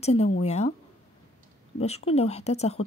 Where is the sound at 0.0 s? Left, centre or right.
Centre.